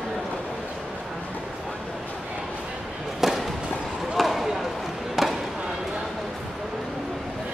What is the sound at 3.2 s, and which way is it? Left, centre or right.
Music, centre.